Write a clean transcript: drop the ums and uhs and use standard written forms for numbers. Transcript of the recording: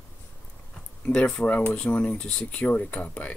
Therefore, I was wanting to secure the Koppai.